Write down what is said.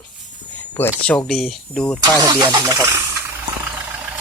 เปิดโชคดีดูป้ายทะเบียนนะครับ